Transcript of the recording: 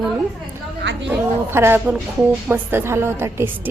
म्हणून. तर फराळ पण खूप मस्त झाला होता, टेस्टी.